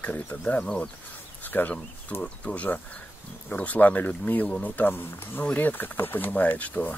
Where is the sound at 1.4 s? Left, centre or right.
Left.